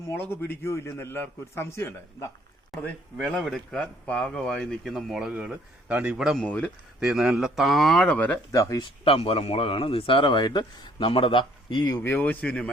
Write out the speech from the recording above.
മുളക് പിടിക്കുമോ ഇല്ലെന്ന് എല്ലാവർക്കും ഒരു സംശയം ഉണ്ടായിരുന്നു. അതെ, വിളവെടുക്കാൻ പാകമായി നിൽക്കുന്ന മുളകുകൾ താണ്ട് ഇവിടെ മുതൽ നല്ല താഴെ വരെ ഇതാ ഇഷ്ടം പോലെ മുളകാണ്. നിസ്സാരമായിട്ട് നമ്മുടെ ഈ ഉപയോഗശൂന്യമായ.